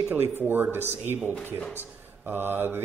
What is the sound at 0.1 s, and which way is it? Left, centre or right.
Speech, right.